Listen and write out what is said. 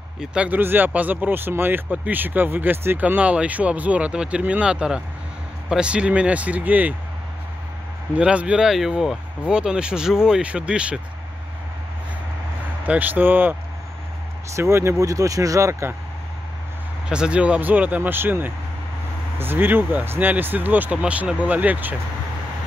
Итак, друзья, по запросу моих подписчиков и гостей канала, еще обзор этого терминатора. Просили меня: Сергей, не разбирай его. Вот он еще живой, еще дышит. Так что сегодня будет очень жарко. Сейчас я делаю обзор этой машины. Зверюга. Сняли седло, чтобы машина была легче.